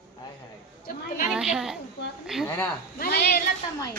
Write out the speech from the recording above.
Hi hi. Maya.